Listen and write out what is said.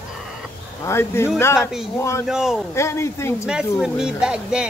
I did not Papi, you want know. You anything to do messed with me her. Back then.